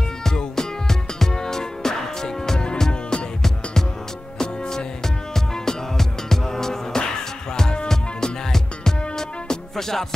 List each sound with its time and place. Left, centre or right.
0.2 s music: centre
2.9 s music: left
4.4 s music: centre